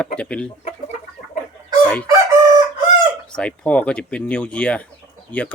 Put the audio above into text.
จะเป็น สายพ่อก็จะเป็นนิวเยียเยีย